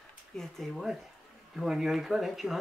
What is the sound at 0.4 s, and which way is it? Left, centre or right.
Speech, centre.